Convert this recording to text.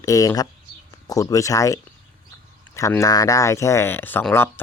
เองครับ ขุดไว้ใช้ ทำนาได้แค่2 รอบ